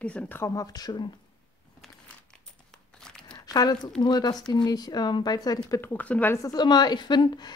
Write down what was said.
Die sind traumhaft schön. Schade nur, dass die nicht beidseitig bedruckt sind, weil es ist immer, ich finde,